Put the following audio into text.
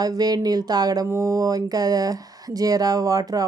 వేడి నీళ్ళు తాగడము, ఇంకా జీరా వాటర్.